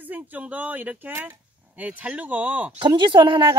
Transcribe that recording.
10cm 정도 이렇게 자르고 검지손 하나.